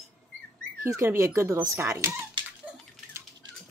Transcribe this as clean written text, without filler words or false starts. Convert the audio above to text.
He's going to be a good little Scotty.